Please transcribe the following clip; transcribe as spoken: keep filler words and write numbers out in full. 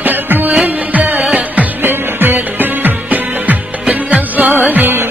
Hebûnde min kir, min nezanî.